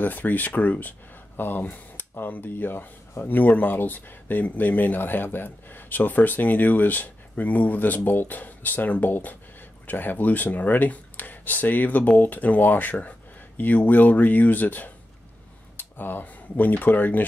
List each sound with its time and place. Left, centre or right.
0.0 s speech: left